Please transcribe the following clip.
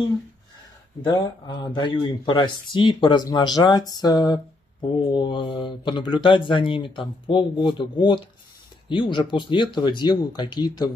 Да, даю им порасти, поразмножаться, понаблюдать за ними там полгода, год. И уже после этого делаю какие-то.